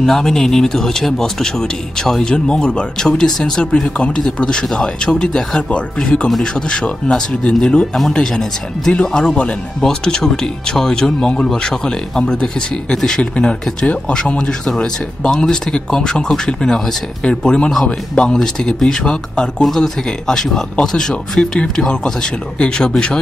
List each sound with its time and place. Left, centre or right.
0.0 s speech: centre